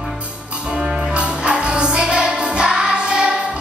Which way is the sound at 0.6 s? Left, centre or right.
Centre.